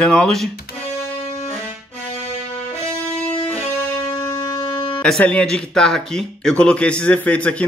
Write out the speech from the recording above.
Zenology. Essa linha de guitarra aqui, eu coloquei esses efeitos aqui